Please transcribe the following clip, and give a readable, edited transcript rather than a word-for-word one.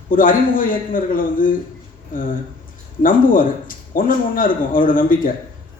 ஒரு அறிமுக இயக்குநர்களை வந்து நம்புவார். ஒன்றன் ஒன்றா இருக்கும் அவரோட நம்பிக்கை.